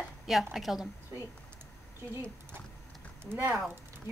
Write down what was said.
Yeah, I killed him. Sweet. GG. Now.